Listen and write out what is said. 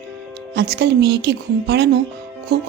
আজকাল মেয়েকে ঘুম পাড়ানো খুব।